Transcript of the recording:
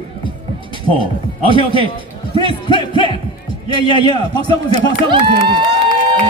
4. 오케이, 오케이. Please clap, clap. Yeah. 박수 한번 주세요. 박수 한번 주세요, 여러분.